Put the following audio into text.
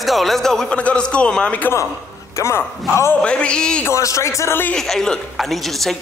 Let's go, let's go. We finna go to school, mommy. Come on. Come on. Oh, baby E going straight to the league. Hey, look, I need you to take